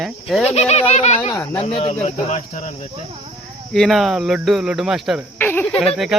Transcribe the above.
ఏ నేను కాదురా నాయన, నన్ను. ఈయన లడ్డు మాస్టర్. ప్రత్యేక.